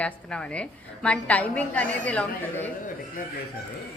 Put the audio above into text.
చేస్తున్నామని. మన టైమింగ్ అనేది ఇలా ఉంటుంది. డిక్లేర్ చేశారు.